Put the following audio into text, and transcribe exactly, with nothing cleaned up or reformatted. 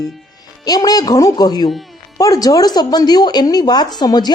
એમણે ઘણું કહ્યું, પણ જડ સંબંધીઓ એમની વાત સમજ્યા.